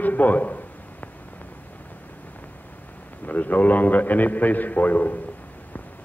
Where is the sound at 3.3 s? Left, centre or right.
Left.